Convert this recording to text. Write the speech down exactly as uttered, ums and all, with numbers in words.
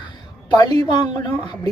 பழி வாங்கணும் அப்படி.